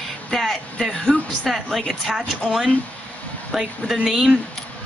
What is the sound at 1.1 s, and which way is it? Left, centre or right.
A woman's voice, centre.